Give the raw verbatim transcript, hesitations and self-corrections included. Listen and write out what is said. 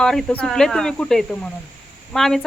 इथं सुटले, तुम्ही कुठे येतं म्हणून. मग आम्ही.